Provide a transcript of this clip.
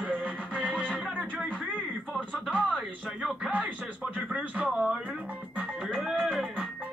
Puoi sembrare JP, forza dai, sei ok se sfoggi il freestyle? Sì.